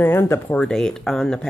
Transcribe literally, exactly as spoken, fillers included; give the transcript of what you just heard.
And the pour date on the